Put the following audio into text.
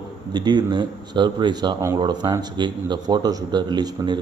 திடீர்னு சர்ப்ரைஸாக அவங்களோட ஃபேன்ஸுக்கு இந்த ஃபோட்டோ ஷூட்டை ரிலீஸ் பண்ணியிருக்காங்க.